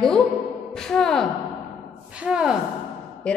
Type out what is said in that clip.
ಫ ಫ.